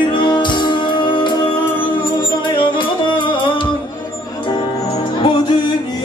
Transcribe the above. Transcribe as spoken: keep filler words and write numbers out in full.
Dayanamam bu dünya.